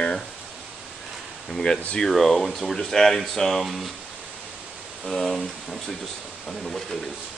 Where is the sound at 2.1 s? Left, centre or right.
Centre.